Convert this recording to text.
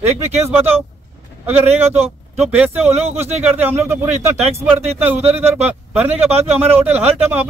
एक भी केस बताओ अगर रहेगा तो। जो भेजते वो लोग कुछ नहीं करते, हम लोग तो पूरे इतना टैक्स भरते, इतना उधर इधर भरने के बाद भी हमारा होटल हर टाइम।